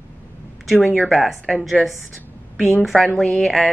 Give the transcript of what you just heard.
Doing your best and just being friendly.